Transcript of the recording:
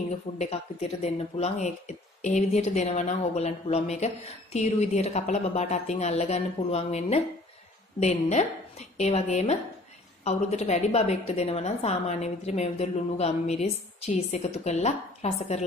Finger food එකක් විදියට දෙන්න පුළුවන්. ඒ විදිහට දෙනවා නම් ඕගොල්ලන්ට පුළුවන් මේක තීරු විදිහට කපලා බබාට අතින් අල්ලගන්න පුළුවන් වෙන්න දෙන්න. ඒ වගේම අවුරුද්දට වැඩි බබෙක්ට දෙනවා නම් සාමාන්‍ය විදිහට මේ විදිහට ලුණු, ගම්මිරිස්, චීස් එකතු කරලා රස කරලා.